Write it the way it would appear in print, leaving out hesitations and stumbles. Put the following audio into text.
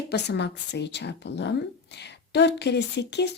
Basamaklı sayı çarpalım. 4 kere 8.